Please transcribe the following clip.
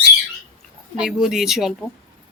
লেবুও দিয়েছি অল্প।